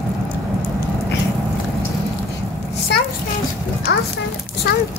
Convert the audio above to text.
Some slimes also some.